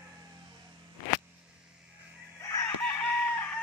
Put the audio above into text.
(no speech)